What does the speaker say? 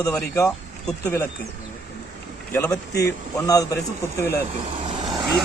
வரைக்கும் குத்து விளக்கு. 71வது பரிசு குத்து விளக்கு.